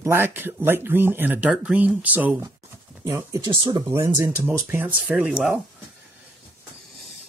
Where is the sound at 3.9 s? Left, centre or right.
Right.